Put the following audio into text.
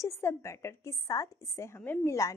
अच्छे से बैटर के साथ इसे हमें मिलाना।